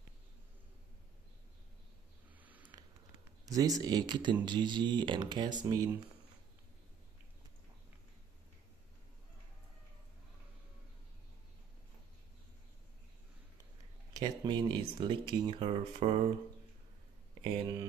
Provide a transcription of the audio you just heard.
This is kitten Gigi and Casmin. Casmin is licking her fur and